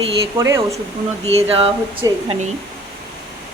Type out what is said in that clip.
ইয়ে করে ওষুধগুলো দিয়ে যাওয়া হচ্ছে এখানেই।